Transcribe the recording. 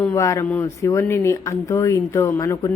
సోమవారము శివుని అంతో ఇంతో మనకున్న.